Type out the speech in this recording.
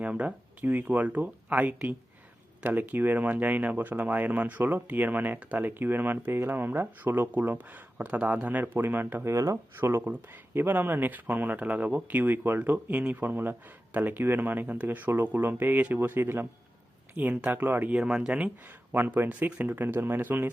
আমরা Q equal to IT। তাহলে Q এর মান জানি না, বসালাম, আই এর মান 16, টি এর মান 1, তাহলে কিউ এর মান পেয়ে গেলাম আমরা 16 কুলম, অর্থাৎ আধানের পরিমাণটা হয়ে গেল 16 কুলম। এবার আমরা নেক্সট ফর্মুলাটা লাগাবো, Q equal to NE formula। তাহলে কিউ এর মান এখান থেকে 16 কুলম পেয়ে গেছি, বসিয়ে দিলাম, এন থাকলো আর ই এর মান জানি 1.6 into 10 to minus 19।